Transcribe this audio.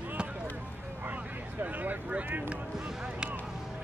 This guy right ripping.